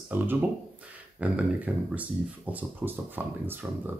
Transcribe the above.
Eligible, and then you can receive also postdoc fundings from the